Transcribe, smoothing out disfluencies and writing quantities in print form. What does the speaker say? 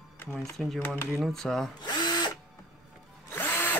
Mai strânge mandrinuța.